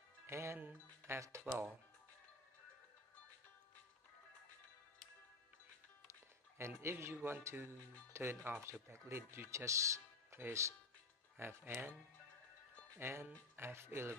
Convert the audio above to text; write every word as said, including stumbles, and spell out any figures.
And F twelve. And if you want to turn off your backlit, you just press F N and F eleven.